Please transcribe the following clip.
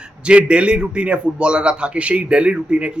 যে ডেলি রুটিনে ফুটবলাররা থাকে সেই ডেলি রুটিনে।